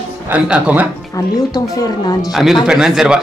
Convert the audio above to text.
Como é? Hamilton Fernandes. Hamilton Fernandes era o.